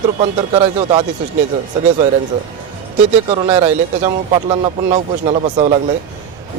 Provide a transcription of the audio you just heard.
रूपांतर करायचं होतं अधिसूचनेचं सगळे सोयऱ्यांचं, ते ते करू नाही राहिले. त्याच्यामुळे पाटलांना पुन्हा उपोषणाला बसावं लागलं आहे.